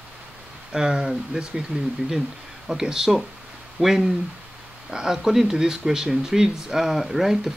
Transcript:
Let's quickly begin. Okay, so when according to this question, it reads, write the